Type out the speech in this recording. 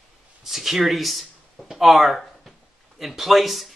Securities are in place.